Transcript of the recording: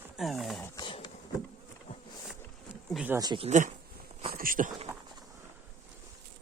Evet. Güzel şekilde sıkıştı.